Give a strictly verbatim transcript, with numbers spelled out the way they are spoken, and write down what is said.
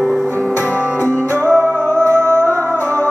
No.